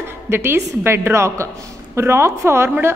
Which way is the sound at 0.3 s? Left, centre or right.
Right.